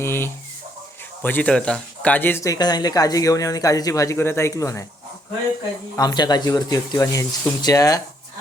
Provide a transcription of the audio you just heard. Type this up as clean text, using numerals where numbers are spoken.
भजी तळता. काजीच ते का सांगितलं, काजी घेऊन ये आणि काजीची भाजी करत ऐकलो नाही. आमच्या काजीवरती होती आणि ह्यांची तुमच्या.